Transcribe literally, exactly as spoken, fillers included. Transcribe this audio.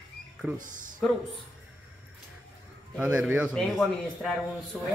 Cruz. Cruz. Está nervioso. Vengo a administrar un suero.